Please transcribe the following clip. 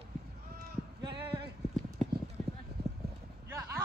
Yeah.